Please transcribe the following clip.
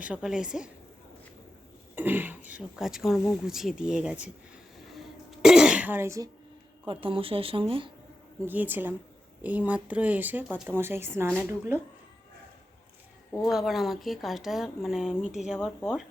সকালে এসে সব কাজকর্ম গুছিয়ে দিয়ে গেছে। আর এই যে কর্তামশাইয়ের সঙ্গে গিয়েছিলাম, এই মাত্র এসে কর্তামশাই স্নানে ঢুকলো। ও আবার আমাকে কাজটা মানে মিটে যাওয়ার পর।